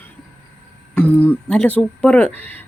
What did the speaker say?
നല്ല സൂപ്പർ.